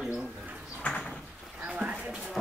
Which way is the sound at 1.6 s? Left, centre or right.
Right.